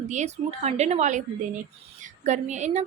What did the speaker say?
ہوندی۔ ایہہ سوٹ ہنڈھن والے ہوندے نیں۔ گرمیاں ایہناں۔